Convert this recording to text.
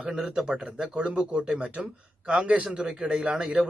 நிறுத்தப்பட்டிருந்த கொழும்பு கோட்டை மற்றும் காங்கேசன்துறைக்கு இடையிலான இரவு